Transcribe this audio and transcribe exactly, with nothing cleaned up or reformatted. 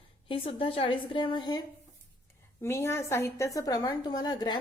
ही सुद्धा चाळीस ग्रॅम आहे. मी ह्या साहित्याचं प्रमाण तुम्हाला ग्रॅम.